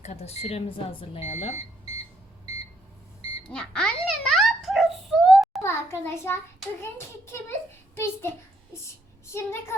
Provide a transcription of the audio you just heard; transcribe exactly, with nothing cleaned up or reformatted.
Dakikada süremizi hazırlayalım. Ya anne, ne yapıyorsun? Arkadaşlar, bugün kekimiz pişti. Ş- Şimdi.